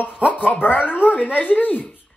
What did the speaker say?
Her car barely running as it is.